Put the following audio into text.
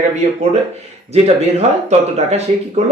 বিয়োগ করে যেটা বের হয় তত টাকা সে কি করলো?